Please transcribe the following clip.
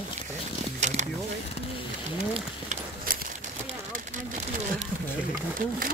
Okay, you got fuel? Fuel? I got all kinds of fuel.